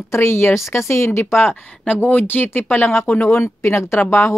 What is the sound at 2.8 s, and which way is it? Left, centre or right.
Speech, left.